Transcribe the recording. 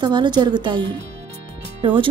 ఉత్సవాలు జరుగుతాయి. రోజు.